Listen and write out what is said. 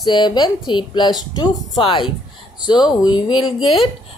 7, 3 plus 2, 5. So we will get